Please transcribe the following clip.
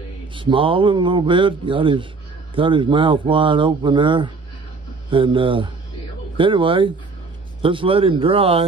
Smiling a little bit, got his mouth wide open there. And anyway, let's let him dry.